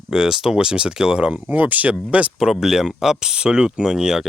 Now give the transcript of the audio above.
180 кг. Взагалі без проблем, абсолютно ніяких.